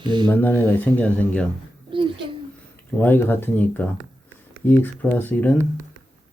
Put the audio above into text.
여기 만나는 애가 생겨, 안 생겨? Y가 같으니까 2x 플러스 1은.